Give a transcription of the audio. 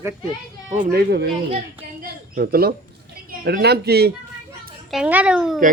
ও, এইভাবে এইভাবে। হ্যাঁ, তোলো। এটার নাম কি? ক্যাঙ্গারু।